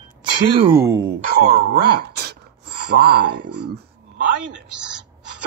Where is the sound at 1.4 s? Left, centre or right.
Right.